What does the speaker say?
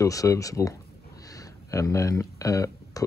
Still serviceable. And then put